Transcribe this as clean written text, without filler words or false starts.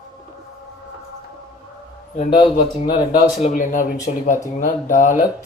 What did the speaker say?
ரெண்டாவது பார்த்தீங்கன்னா ரெண்டாவது சிலபிள் என்ன அப்படின்னு சொல்லி பார்த்தீங்கன்னா டாலத்.